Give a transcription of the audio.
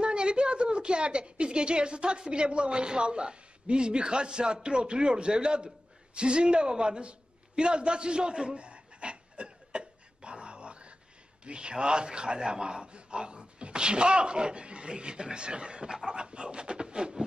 Bunların evi bir adımlık yerde. Biz gece yarısı taksi bile bulamayız vallahi. Biz birkaç saattir oturuyoruz evladım. Sizin de babanız. Biraz da siz oturun. Bana bak, bir kağıt kalem al. Alın. Kimse gitmesin.